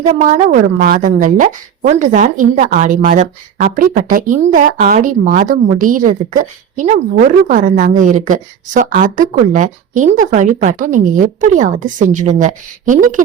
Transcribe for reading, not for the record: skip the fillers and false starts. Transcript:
புனிதமான ஒரு மாதங்கள்ல ஒன்றுதான் இந்த ஆடி மாதம். அப்படிப்பட்ட இந்த ஆடி மாதம் முடிகிறதுக்கு இன்னும் ஒரு வாரம் தாங்க இருக்கு. சோ அதுக்குள்ள இந்த வழிபாட்டை நீங்க எப்படியாவது செஞ்சுடுங்க. இன்னைக்கு.